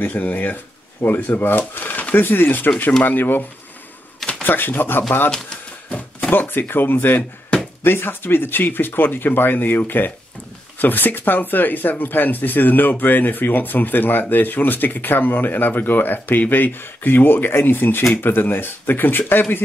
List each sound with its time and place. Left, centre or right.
0.0 s speech: left
4.5 s speech: left
5.9 s a sound: left
6.3 s speech: left